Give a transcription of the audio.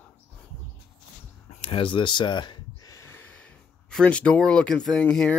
Has this French door looking thing here.